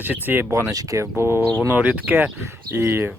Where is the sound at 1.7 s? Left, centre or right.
Right.